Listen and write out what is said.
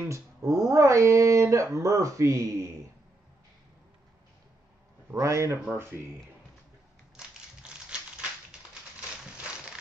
Ryan Murphy. Ryan Murphy.